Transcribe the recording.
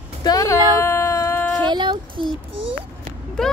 Ta-da! Hello Kitty. Da!